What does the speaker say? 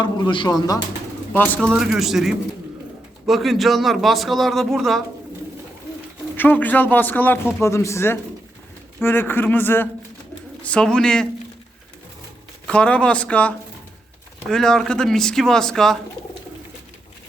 Burada şu anda. Baskaları göstereyim. Bakın canlar, baskalar da burada. Çok güzel baskalar topladım size. Böyle kırmızı, sabuni, kara baska, öyle arkada miski baska.